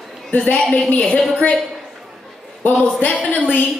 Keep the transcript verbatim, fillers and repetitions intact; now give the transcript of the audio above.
Does that make me a hypocrite? Well, most definitely.